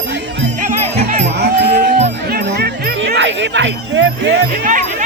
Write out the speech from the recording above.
แข้งขวาทีนึงแน่นอน ไปไปไป